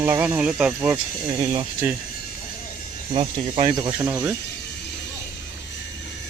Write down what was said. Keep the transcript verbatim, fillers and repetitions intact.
লাগানো হলে তারপর এই লঞ্চটি লঞ্চটিকে পানিতে ভাসানো হবে।